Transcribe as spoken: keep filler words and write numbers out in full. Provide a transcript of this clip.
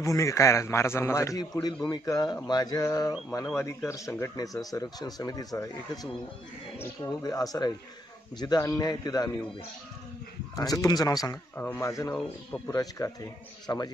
भूमिका काय राहील महाराजांना जर? माझी पुढील भूमिका, माझ्या मानवाधिकार संघटनेचा संरक्षण समितीचा एकच उ- उपभोग असा राहील, जिथं अन्याय तिथं आम्ही उभे. तुमचं तुमचं नाव सांगा. अ, माझं नाव पप्पूराज काथे, सामाजिक.